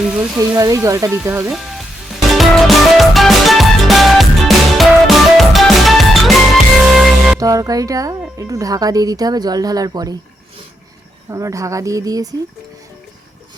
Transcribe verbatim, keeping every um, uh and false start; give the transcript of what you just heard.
ঝোল সেইভাবেই জলটা দিতে হবে। তরকারিটা একটু ঢাকা দিয়ে দিতে হবে জল ঢালার পরে। আমরা ঢাকা দিয়ে দিয়েছি।